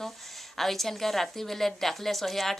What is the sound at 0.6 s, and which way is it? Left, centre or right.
A woman's voice, centre.